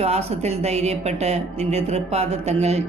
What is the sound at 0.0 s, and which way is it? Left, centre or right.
Speech, right.